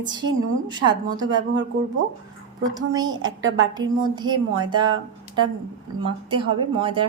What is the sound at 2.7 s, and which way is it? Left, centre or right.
A woman's voice, centre.